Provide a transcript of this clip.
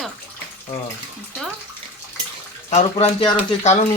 হ্যাঁ। তো? তার উপর আনতে আর সেই কালো।